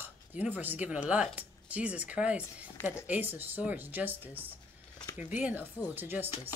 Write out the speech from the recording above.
The universe is giving a lot. Jesus Christ. Got the Ace of Swords, justice. You're being a fool to justice.